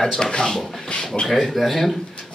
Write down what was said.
That's our combo. Okay, that hand.